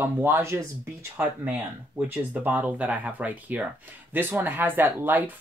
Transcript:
Amouage's Beach Hut Man, which is the bottle that I have right here. This one has that light